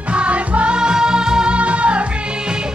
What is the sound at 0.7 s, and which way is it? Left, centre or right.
Music, right.